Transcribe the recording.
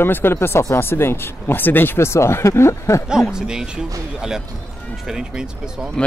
Foi uma escolha pessoal, foi um acidente. Um acidente pessoal. Não, um acidente aleatório, indiferentemente do pessoal. Não.